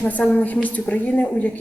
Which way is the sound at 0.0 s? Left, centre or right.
Left.